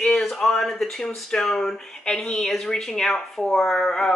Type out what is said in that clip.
Is on the tombstone and he is reaching out for